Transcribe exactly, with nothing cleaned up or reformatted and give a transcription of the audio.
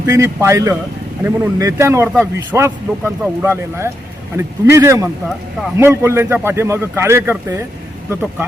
त्यांनी पाहिलं आणि म्हणून नेत्यांवरचा विश्वास लोकांचा उडालेला आहे. आणि तुम्ही जे म्हणता का अमोल कोल्हेंच्या पाठीमागं कार्यकर्ते, तर तो का.